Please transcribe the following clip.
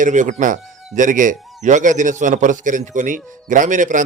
21న జరిగే యోగా దినోత్సవాన్ని పురస్కరించుకొని గ్రామీణ ప్రాంత.